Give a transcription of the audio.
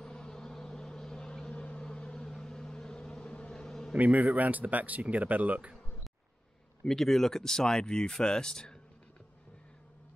Let me move it round to the back so you can get a better look. Let me give you a look at the side view first.